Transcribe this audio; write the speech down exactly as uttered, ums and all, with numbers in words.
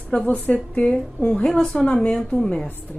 Para você ter um relacionamento mestre.